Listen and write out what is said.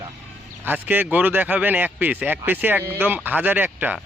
আজকে গরু দেখাবেন এক পিস, এক পিসে একদম হাজারে একটা।